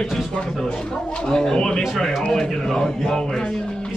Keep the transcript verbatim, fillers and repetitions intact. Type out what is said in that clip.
Two Squawkabilly. I want to make sure I always get it off. Always.